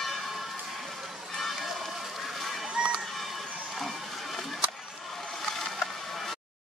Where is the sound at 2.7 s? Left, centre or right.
Right.